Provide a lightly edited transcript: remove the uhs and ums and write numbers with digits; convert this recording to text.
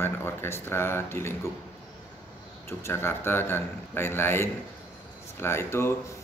Orkestra di lingkup Yogyakarta dan lain-lain. Setelah itu